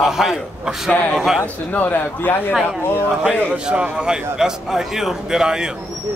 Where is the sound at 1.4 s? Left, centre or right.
Left.